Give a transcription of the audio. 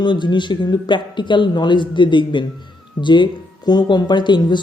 কোনো জিনিসে কিন্তু প্র্যাকটিক্যাল নলেজ দিয়ে দেখবেন যে কোনো কোম্পানিতে ইনভেস্ট।